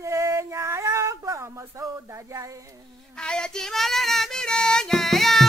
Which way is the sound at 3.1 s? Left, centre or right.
Centre.